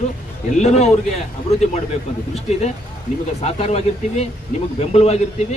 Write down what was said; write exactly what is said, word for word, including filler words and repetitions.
ಎಲ್ಲರೂ ಅವ್ರಿಗೆ ಅಭಿವೃದ್ಧಿ ಮಾಡಬೇಕು ಅಂತ ದೃಷ್ಟಿ ಇದೆ. ನಿಮಗೆ ಸಹಕಾರವಾಗಿರ್ತೀವಿ, ನಿಮಗೆ ಬೆಂಬಲವಾಗಿರ್ತೀವಿ.